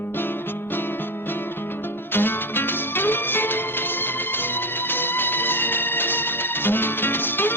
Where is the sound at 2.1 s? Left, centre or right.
Left.